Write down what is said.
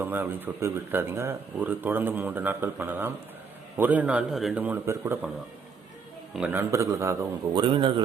அப்படின்னு சொல்லிட்டு விட்டுறாதீங்க. ஒரு தொடர்ந்து 3 நாட்கள் பண்ணலாம். ஒரே நாளில் 2-3 பேர் கூட பண்ணலாம். உங்கள் நண்பர்களுக்காக, உங்கள் உறவினர்கள்.